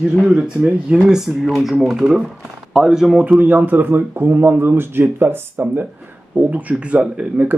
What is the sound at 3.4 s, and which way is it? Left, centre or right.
Speech, centre.